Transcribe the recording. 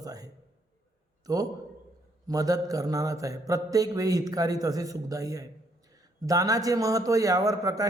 आहे, तो मदत करणाराच आहे. प्रत्येक वेळी हितकारी तसे सुखदायी आहे. दानाचे महत्त्व यावर प्रकाश.